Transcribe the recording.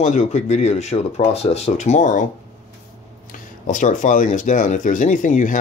Want to do a quick video to show the process. So tomorrow I'll start filing this down. If there's anything you have